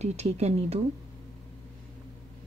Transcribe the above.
You take a needle.